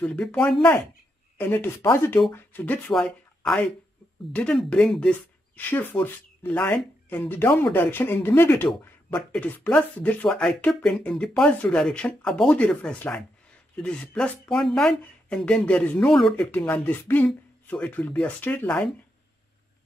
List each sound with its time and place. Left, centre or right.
0.0 s speech: centre